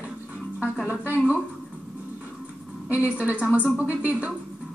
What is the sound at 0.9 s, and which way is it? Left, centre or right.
Speech, right.